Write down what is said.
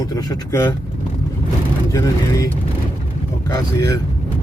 Troszeczkę będziemy mieli okazję.